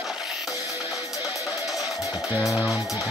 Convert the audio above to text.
Go down, go